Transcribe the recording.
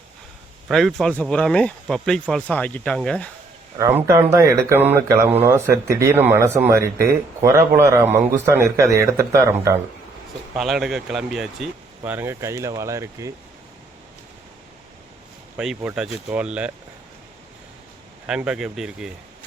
Private ஃபால்ஸை பூராமே public ஃபால்ஸாக ஆக்கிட்டாங்க. ரம்டான் தான் எடுக்கணும்னு கிளம்பணும். சரி, திடீர்னு மனசு மாறிட்டு குறப்புலம் மங்குஸ்தான் இருக்குது, அதை எடுத்துட்டு தான் ரம்டான். ஸோ பழம் எடுக்க கிளம்பியாச்சு. பாருங்கள், கையில் வலை இருக்குது, பை போட்டாச்சு தோலில். ஹேண்ட்பேக் எப்படி இருக்குது?